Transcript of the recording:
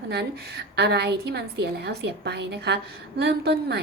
เพราะนั้นอะไรที่มันเสียแล้วเสียไปนะคะ เริ่มต้นใหม่